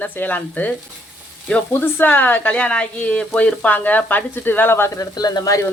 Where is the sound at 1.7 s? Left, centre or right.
Left.